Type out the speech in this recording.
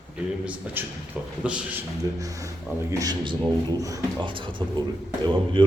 Evimiz açık mutfaklıdır. Şimdi ana girişimizin olduğu alt kata doğru devam ediyoruz.